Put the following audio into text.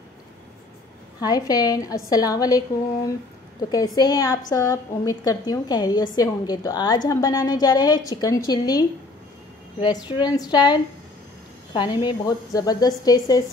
Hi friend, अस्सलाम वालेकुम। तो कैसे हैं आप सब? उम्मीद करती हूँ खैरियत से होंगे। तो आज हम बनाने जा रहे हैं chicken chilli restaurant style. खाने में बहुत ज़बरदस्त टेस्ट है।